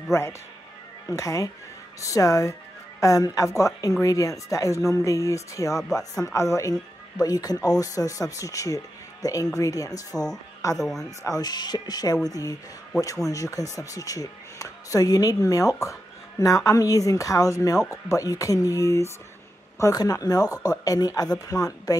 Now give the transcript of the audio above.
Bread. Okay, so I've got ingredients that is normally used here, but you can also substitute the ingredients for other ones. I'll share with you which ones you can substitute. So you need milk. Now I'm using cow's milk, but you can use coconut milk or any other plant-based.